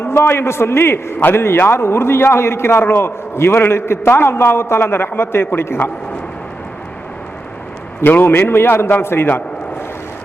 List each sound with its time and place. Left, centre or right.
0.0 s a man's voice: left
8.0 s a man's voice: left